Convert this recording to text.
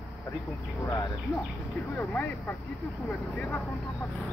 Riconfigurare. No, perché lui ormai è partito sulla difesa contro battuta.